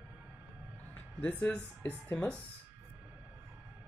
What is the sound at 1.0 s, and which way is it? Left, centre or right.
Speech, left.